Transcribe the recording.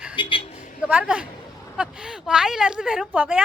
இங்க பாருங்க, வாயில இருந்து வெறும் புகையா.